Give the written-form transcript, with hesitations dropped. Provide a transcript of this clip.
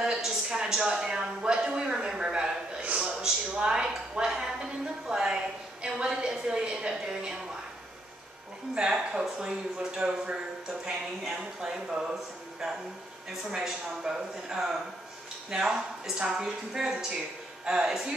Just kind of jot down, what do we remember about Ophelia? What was she like? What happened in the play? And what did Ophelia end up doing and why? Welcome back. Hopefully you've looked over the painting and the play both, and you've gotten information on both. And now it's time for you to compare the two. If you